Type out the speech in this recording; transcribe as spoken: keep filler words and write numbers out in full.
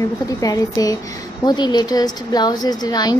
बहुत ही प्यारे से, बहुत ही latest blouses design.